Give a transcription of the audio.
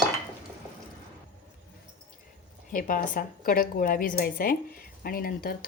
हे पहा, असा कडक गोळा भिजवायचा आहे आणि नंतर.